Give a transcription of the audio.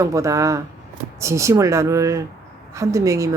보다 진심을 나눌 한두 명이면.